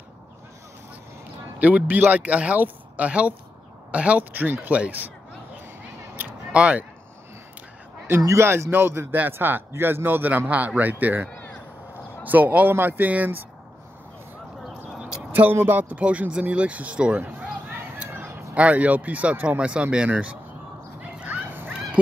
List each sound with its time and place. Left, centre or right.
1.6 s speech: right
6.5 s speech: right
8.4 s a man's voice: right
15.5 s speech: right
15.8 s speech: right
17.3 s a sound: right
17.9 s speech: right
21.0 s dog: right
22.0 s honk: centre